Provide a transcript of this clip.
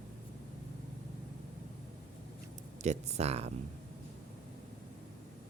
73